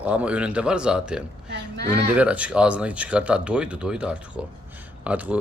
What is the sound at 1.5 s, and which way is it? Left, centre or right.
Speech, right.